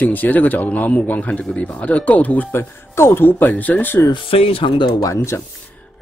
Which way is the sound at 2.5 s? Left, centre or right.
Left.